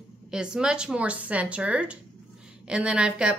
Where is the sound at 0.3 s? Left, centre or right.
Centre.